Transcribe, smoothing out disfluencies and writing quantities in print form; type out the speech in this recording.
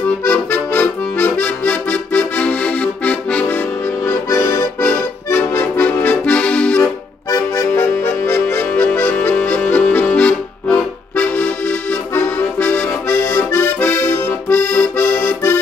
(no speech)